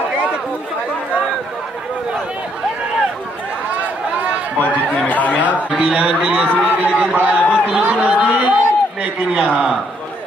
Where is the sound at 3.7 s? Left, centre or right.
Right.